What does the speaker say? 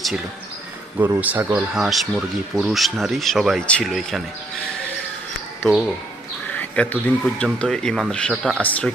ছিল। গরু, ছাগল, হাঁস, মুরগি, পুরুষ, নারী সবাই ছিল এখানে। তো এতদিন পর্যন্ত এই মাদ্রাসাটা আশ্রয়।